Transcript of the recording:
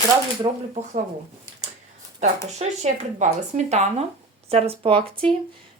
Зразу зроблю пахлаву. Так, а що ще я придбала? Сметану. Зараз по акції.